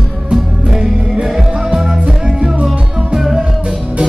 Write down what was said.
Lady, I wanna take you on the world.